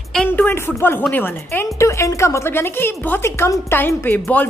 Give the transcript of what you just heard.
And to end football होने वाला है। And to and का मतलब यानी कि बहुत ही कम टाइम पे बॉल।